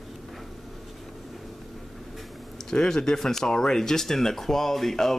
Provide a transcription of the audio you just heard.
So there's a difference already, just in the quality of